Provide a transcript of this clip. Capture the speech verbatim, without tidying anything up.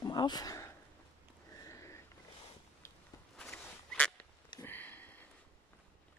Komm auf.